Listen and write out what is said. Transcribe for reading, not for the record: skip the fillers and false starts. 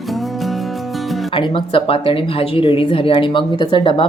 आणि मग चपाती आणि भाजी रेडी झाली आणि मग मी त्याचा डबा.